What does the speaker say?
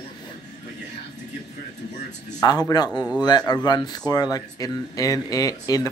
I hope we don't let a run score like in the